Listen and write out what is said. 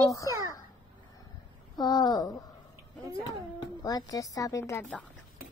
Oh. What just happened to the dog?